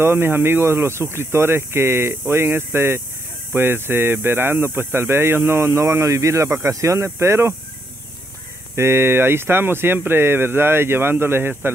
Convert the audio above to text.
Todos mis amigos, los suscriptores que hoy en este pues verano, pues tal vez ellos no van a vivir las vacaciones, pero ahí estamos siempre, ¿verdad? Llevándoles esta